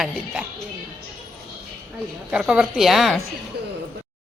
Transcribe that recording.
ಅಂದಿದ್ದ. ಕರ್ಕೊಬರ್ತೀಯಾ?